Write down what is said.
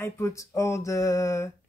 I put all the